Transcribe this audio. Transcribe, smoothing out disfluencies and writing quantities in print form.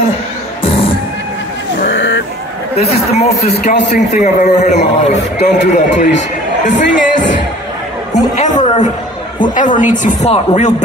This is the most disgusting thing I've ever heard in my life. Don't do that, please. The thing is, whoever needs to fart real.